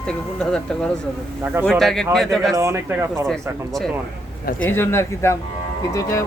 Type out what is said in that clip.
থেকে 15,000 টাকা খরচ হবে। ওই ঢাকা শহরে টার্গেট নিয়ে তো কাজ খাওয়াইতে গেলে অনেক টাকা খরচ করছি আর কি, বুঝছেন? এখন বর্তমানে। এই জন্য আর কি দাম, কিন্তু এটা।